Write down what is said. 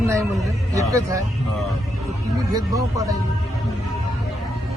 नाही म्हणलं, एकच आहे. तर तुम्ही भेदभाव पाडायले.